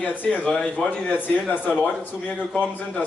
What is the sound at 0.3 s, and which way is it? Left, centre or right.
Speech, left.